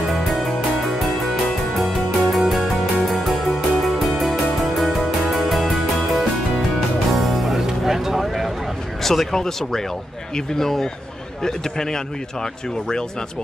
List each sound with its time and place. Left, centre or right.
0.1 s music: centre
7.8 s vehicle: centre
9.0 s a man's voice: centre